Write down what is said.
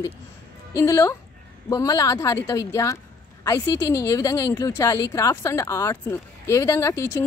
ఇందులో బొమ్మల ఆధారిత విద్య, ఐసీటీని ఏ విధంగా ఇంక్లూడ్ చేయాలి, క్రాఫ్ట్స్ అండ్ ఆర్ట్స్ను ఏ విధంగా టీచింగ్.